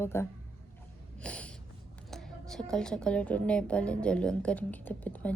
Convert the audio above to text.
बघा, सकाळ सकाळ उठून नेपाली झालो, कारण की तब्येत माझी.